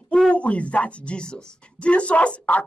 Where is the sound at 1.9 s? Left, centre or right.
Left.